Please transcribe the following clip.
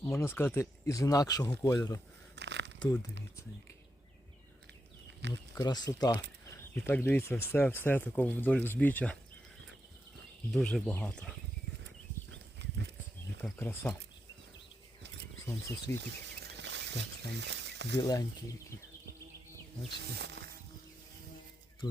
Можна сказати, із інакшого кольору. Тут дивіться який. Ну, красота. І так дивіться, все тако вдоль узбіччя. Дуже багато. Дивіться, яка краса. Сонце світить. Так, там біленькі які. Бачите?